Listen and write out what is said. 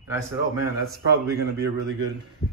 And I said, oh man, that's probably gonna be a really good